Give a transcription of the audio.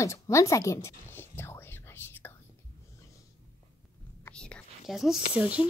1 second. So wait, where she's going. She's going. Jasmine's searching.